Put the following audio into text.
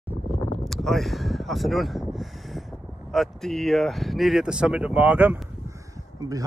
Hi, afternoon. At the nearly at the summit of Margam, and behind